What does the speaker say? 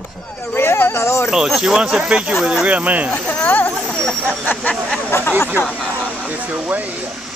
The real matador. Oh, she wants a picture with the real man. If you wait.